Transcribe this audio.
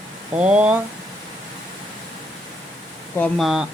অ কমা।